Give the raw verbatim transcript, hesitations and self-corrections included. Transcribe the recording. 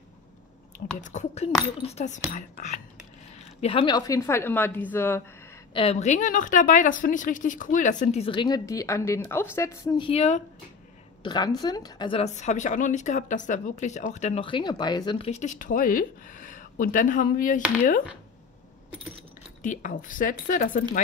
Und jetzt gucken wir uns das mal an. Wir haben ja auf jeden Fall immer diese, ähm, Ringe noch dabei. Das finde ich richtig cool. Das sind diese Ringe, die an den Aufsätzen hier dran sind. Also das habe ich auch noch nicht gehabt, dass da wirklich auch dann noch Ringe bei sind. Richtig toll. Und dann haben wir hier die Aufsätze. Das sind